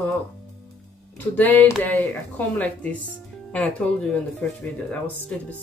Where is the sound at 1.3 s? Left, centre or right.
Left.